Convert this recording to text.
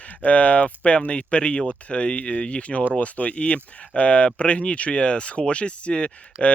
В певний період їхнього росту і пригнічує схожість.